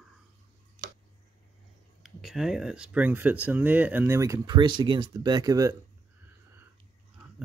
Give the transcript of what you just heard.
Okay, that spring fits in there, and then we can press against the back of it.